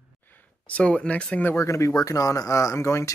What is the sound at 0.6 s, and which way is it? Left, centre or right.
Speech, left.